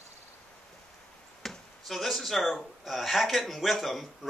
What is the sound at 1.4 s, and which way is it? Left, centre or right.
Speech, centre.